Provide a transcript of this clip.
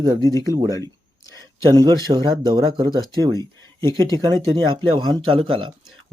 गर्दी देखील उडाली. चंदगड शहरात दौरा करत असतेवेळी एके ठिकाणी त्यांनी आपल्या वाहन चालकाला.